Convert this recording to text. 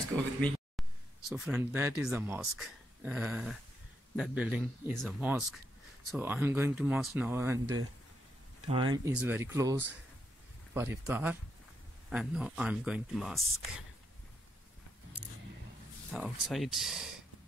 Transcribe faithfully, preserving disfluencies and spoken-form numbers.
Go with me. So friend, that is the mosque. Uh, that building is a mosque. So I'm going to mosque now, and uh, time is very close for iftar, and now I'm going to mosque. The outside.